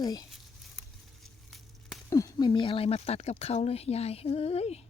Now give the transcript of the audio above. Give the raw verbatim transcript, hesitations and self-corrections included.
ย ไม่มีอะไรมาตัดกับเขาเลยยายเอ้ย